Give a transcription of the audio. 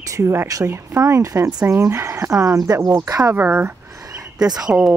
To actually find fencing that will cover this whole.